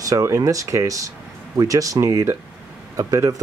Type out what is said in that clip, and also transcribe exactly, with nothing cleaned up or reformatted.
So in this case, we just need a bit of the